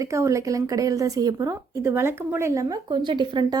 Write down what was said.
உருளைக்கிழங்கு கடையில் தான் செய்ய போகிறோம். இது வழக்கம் போல் இல்லாமல் கொஞ்சம் டிஃப்ரெண்ட்டாக.